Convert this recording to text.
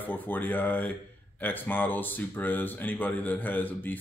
440i, X models, Supras, anybody that has a B.